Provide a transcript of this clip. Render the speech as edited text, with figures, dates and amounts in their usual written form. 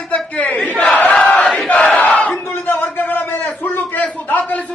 ಹಿಂದುಳಿದ ವರ್ಗಗಳ ಮೇಲೆ ಸುಳ್ಳು ಕೇಸು.